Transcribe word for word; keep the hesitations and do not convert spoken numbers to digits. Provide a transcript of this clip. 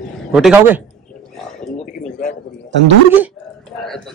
रोटी खाओगे? तंदूर की मिल जाए तो बढ़िया। तंदूर की?